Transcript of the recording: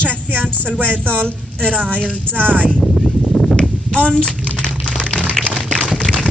Trethiant sylweddol yr ail dai. Ond.